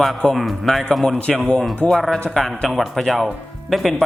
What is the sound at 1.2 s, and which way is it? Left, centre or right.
Speech, left.